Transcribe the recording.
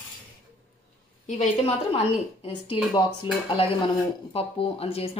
ఇవైతే మాత్రం అన్ని స్టీల్ బాక్సులు, అలాగే మనము పప్పు అది చేసిన.